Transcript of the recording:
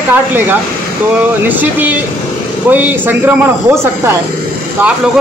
काट लेगा तो निश्चित ही कोई संक्रमण हो सकता है। तो आप लोगों